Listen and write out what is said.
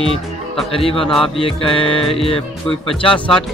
तकरीबन आप ये कहें ये कोई 50-60।